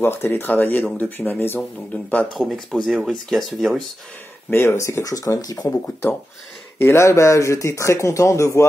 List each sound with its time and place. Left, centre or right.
0.0 s speech: left
2.3 s speech: centre
4.5 s speech: left
6.8 s speech: left